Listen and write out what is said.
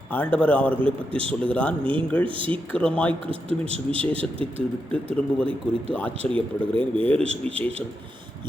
ஆண்டவர் அவர்களை பற்றி சொல்லுகிறார், நீங்கள் சீக்கிரமாய் கிறிஸ்துவின் சுவிசேஷத்தை விட்டு திரும்புவதை குறித்து ஆச்சரியப்படுகிறேன். வேறு சுவிசேஷம்.